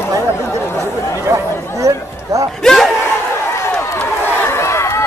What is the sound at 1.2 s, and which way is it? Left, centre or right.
Chatter, right.